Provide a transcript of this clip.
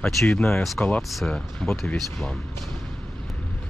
Очередная эскалация, вот и весь план.